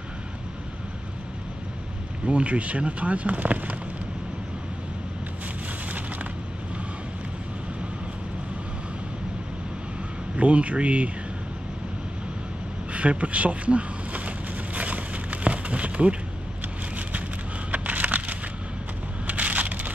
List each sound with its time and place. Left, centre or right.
2.2 s speech: right
10.3 s speech: right
12.9 s a sound: right
17.6 s crushing: right